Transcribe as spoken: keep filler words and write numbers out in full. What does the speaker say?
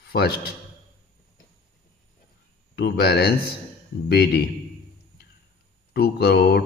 First, to balance B D two crore.